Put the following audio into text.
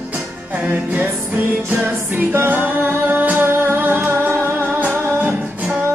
And yes, we just begun.